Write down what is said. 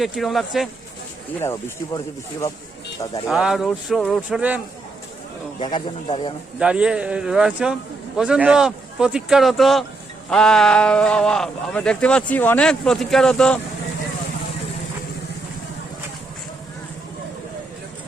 কিরকম লাগছে? কি লাগো, বৃষ্টি পড়েছে, বৃষ্টির ভাব তা দাঁড়িয়ে। আর রোড শোতে দেখার জন্য দাঁড়িয়ে। দাঁড়িয়ে রয়েছে প্রচন্ড প্রতীক্ষারত। আমরা দেখতে পাচ্ছি অনেক প্রতীক্ষারত।